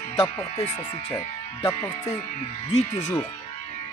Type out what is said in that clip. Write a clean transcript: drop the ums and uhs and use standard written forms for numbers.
D'apporter son soutien, d'apporter nuit et jour.